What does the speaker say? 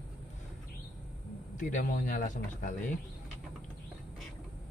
Tidak mau nyala sama sekali.